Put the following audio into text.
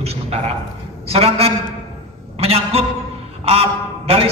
Sementara. Sedangkan menyangkut dari